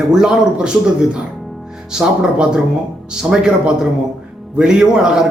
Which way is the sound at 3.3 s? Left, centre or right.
Right.